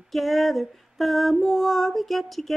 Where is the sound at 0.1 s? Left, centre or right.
Centre.